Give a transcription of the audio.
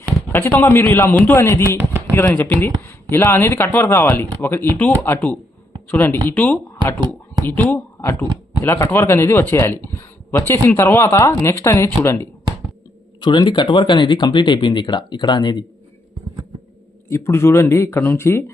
ఖచ్చితంగా మీరు ఇలా ముందు అనేది ఇక్కడ నేను చెప్పింది ఇలా అనేది కట్ వర్క్ రావాలి. ఒక ఇటు అటు చూడండి, ఇటు అటు ఇటు అటు ఇలా కట్ వర్క్ అనేది వచ్చేయాలి. వచ్చేసిన తర్వాత నెక్స్ట్ అనేది చూడండి, కట్ వర్క్ అనేది కంప్లీట్ అయిపోయింది ఇక్కడ అనేది. ఇప్పుడు చూడండి ఇక్కడ నుంచి.